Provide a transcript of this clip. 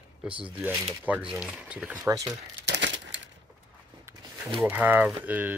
This is the end that plugs in to the compressor. You will have a